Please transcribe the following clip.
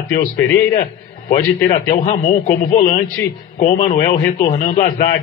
Matheus Pereira, pode ter até o Ramon como volante, com o Manuel retornando à zaga.